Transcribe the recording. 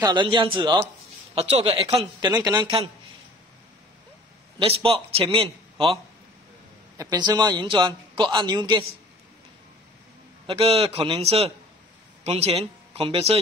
卡人这样子哦，啊，做个 aircon 给人看，Dashboard 前面哦，变成话运转，个按钮 gas，那个 condenser 工钱 compressor。